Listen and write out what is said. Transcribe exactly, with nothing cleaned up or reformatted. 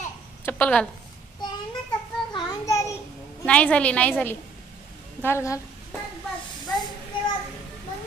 चप्पल घाल. नाही झाली, नाही झाली. घाल घाल.